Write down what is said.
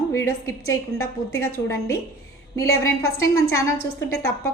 Video skip చేయకుండా పూర్తిగా చూడండి. మీరు ఎవరైనా ఫస్ట్ టైం మన ఛానల్ చూస్తుంటే తప్పకుండా.